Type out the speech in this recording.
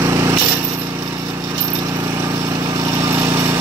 (no speech)